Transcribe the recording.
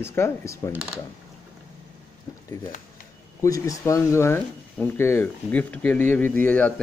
इसका? स्पंज का। ठीक है, कुछ स्पंज जो हैं उनके गिफ्ट के लिए भी दिए जाते।